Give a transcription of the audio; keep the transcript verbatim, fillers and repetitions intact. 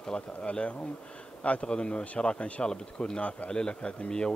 عليهم. أعتقد أنه الشراكة إن شاء الله بتكون نافعة للأكاديمية.